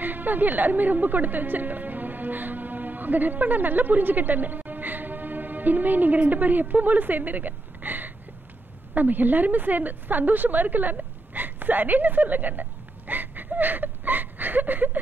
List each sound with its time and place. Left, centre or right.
0.0 s a woman's voice: right